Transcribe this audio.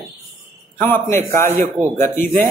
हम अपने कार्य को गति दें।